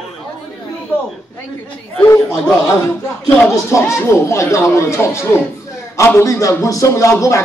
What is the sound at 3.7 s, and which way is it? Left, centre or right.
Speech, left.